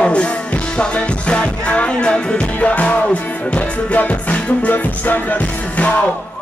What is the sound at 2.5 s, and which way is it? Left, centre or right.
Music, left.